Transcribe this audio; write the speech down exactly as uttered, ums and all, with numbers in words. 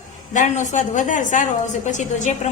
દાળનો સ્વાદ વધારે સારો આવશે. પછી તો જે પ્રમાણે.